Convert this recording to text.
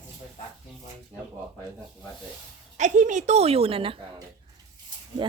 ไปตัดทิ้งไว้ เดี๋ยวบอกไปทางวัดเลย ไอ้ที่มีตู้อยู่นั่นนะ กลางเลย เดี๋ยว